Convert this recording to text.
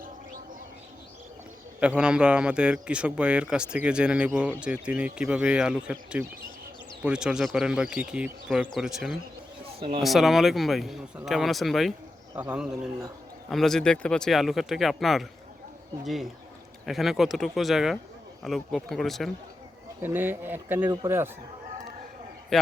এখন আমরা আমাদের কৃষক ভাইয়ের কাছ থেকে জেনে নেব যে তিনি কিভাবে এই আলু ক্ষেতটি পরিচর্যা করেন বা কি কি প্রয়োগ করেছেন। আসসালামু আলাইকুম ভাই, কেমন আছেন ভাই? আলহামদুলিল্লাহ। আমরা যে দেখতে পাচ্ছি আলু ক্ষেতটা কি আপনার? জি। এখানে কতটুকু জায়গা আলু বপন করেছেন? এখানে এক কানের উপরে আছে। এই।